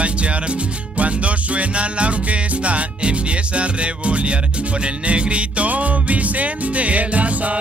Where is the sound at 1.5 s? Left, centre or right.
Right.